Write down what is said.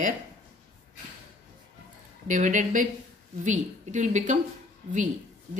Divided by V, it will become V.